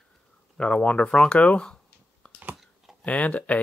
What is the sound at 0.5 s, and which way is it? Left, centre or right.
Speech, left.